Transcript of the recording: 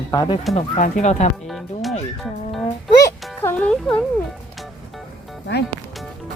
ป้าด้วยขนมปังที่เราทำเองด้วย เฮ้ยของน้องคุณ ไป